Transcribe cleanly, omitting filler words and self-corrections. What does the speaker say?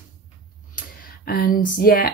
And yeah,